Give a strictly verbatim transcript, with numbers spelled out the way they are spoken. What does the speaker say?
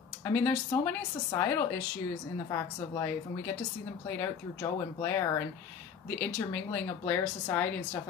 I mean, there's so many societal issues in The Facts of Life, and we get to see them played out through Joe and Blair and the intermingling of Blair society and stuff.